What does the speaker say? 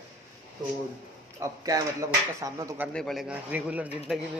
तो अब क्या है, मतलब उसका सामना तो करना ही पड़ेगा रेगुलर ज़िंदगी में।